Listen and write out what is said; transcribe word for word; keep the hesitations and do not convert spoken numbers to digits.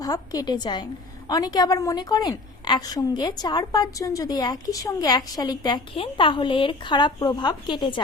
কেটে যায়। অনেকে আবার মনে করেন একসঙ্গে চার পাঁচজন যদি একই সঙ্গে এক শালিক দেখেন তাহলে এর খারাপ প্রভাব কেটে যায়।